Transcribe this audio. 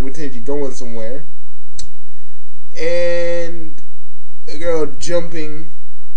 With Tenchi going somewhere. And a girl jumping.